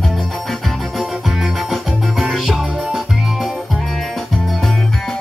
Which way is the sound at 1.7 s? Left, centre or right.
Centre.